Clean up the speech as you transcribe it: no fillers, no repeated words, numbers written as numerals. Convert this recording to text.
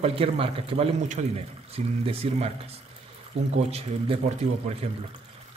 Cualquier marca que vale mucho dinero, sin decir marcas. Un coche deportivo, por ejemplo.